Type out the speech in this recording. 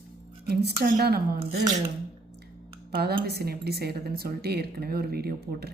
இன்ஸ்டண்ட்டாக நம்ம வந்து பாதாம் பிசின் எப்படி செய்கிறதுன்னு சொல்லிட்டு ஏற்கனவே ஒரு வீடியோ போட்டிருக்கேன்.